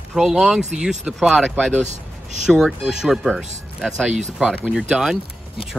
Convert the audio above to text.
Prolongs the use of the product by those short bursts. That's how you use the product. When you're done, you turn.